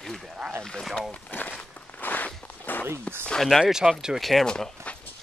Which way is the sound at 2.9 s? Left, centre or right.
Right.